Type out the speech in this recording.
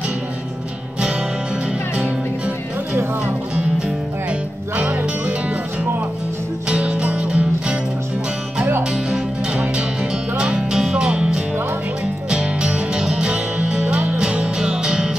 Anyhow, All right. Don and Linda. Just one. I will. Don, song. Don and Linda.